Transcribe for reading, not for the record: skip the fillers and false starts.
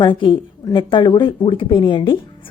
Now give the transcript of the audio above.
మనకి నెత్తాళ్ళు కూడా ఉడికిపోయినాయండి.